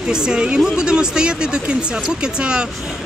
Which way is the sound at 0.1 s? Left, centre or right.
Centre.